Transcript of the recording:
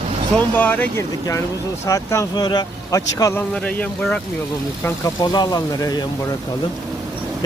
Sonbahara girdik yani bu saatten sonra açık alanlara yem bırakmayalım lütfen. Kapalı alanlara yem bırakalım.